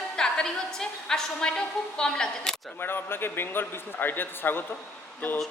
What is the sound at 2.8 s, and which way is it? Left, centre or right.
Speech, left.